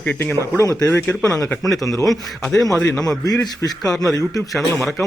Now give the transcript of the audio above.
கேட்டிங்கன்னா கூட உங்கள் தேவைக்கேற்ப நாங்கள் கட் பண்ணி தந்துருவோம். அதே மாதிரி நம்ம பீரிச் ஃபிஷ் கார்னர் யூடியூப் சேனலை மறக்காம.